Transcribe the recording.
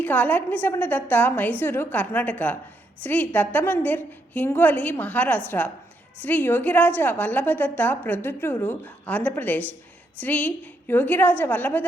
కాలాగ్నిశమన Datta Mysuru, Karnataka. Shri దత్తమందిర్ Hingoli, Maharashtra. Shri యోగిరాజ వల్లభదత్త Proddatur, Andhra Pradesh. Shri యోగిరాజ Vallabha.